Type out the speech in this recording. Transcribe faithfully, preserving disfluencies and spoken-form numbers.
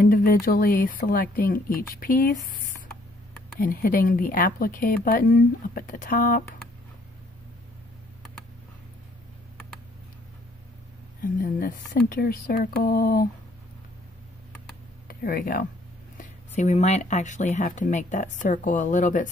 Individually selecting each piece and hitting the applique button up at the top. And then the center circle. There we go. See, we might actually have to make that circle a little bit